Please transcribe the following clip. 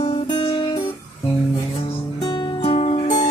(no speech)